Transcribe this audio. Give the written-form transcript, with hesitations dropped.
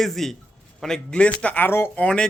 মানে গ্লেজটা আরো অনেক।